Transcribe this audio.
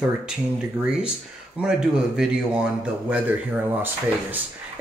13 degrees. I'm going to do a video on the weather here in Las Vegas.